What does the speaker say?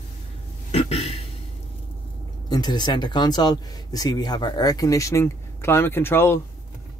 Into the center console, you see we have our air conditioning, climate control.